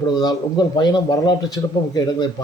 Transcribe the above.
உங்கள் பயணம் வரலாற்று சிறப்புமிக்க இடங்களை.